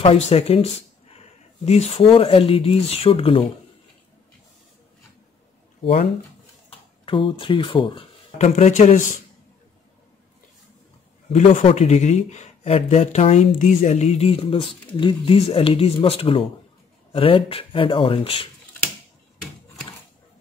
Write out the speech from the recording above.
5 seconds, these four LEDs should glow. 1, 2, 3, 4. Temperature is below 40 degree. At that time these LEDs must glow red and orange.